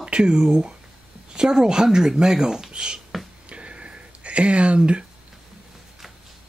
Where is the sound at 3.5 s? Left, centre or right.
Right.